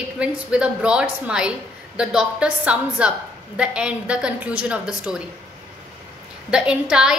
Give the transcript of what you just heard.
Statements with a broad smile, the doctor sums up the end, the conclusion of the story. The entire